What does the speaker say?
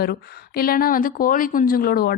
வரும். இல்லைன்னா வந்து கோழி குஞ்சுங்களோட.